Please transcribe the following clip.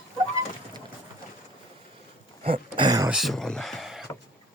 Ось вона.